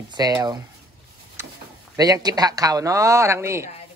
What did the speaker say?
แซว แต่ยังกินข้าวเนาะทางนี้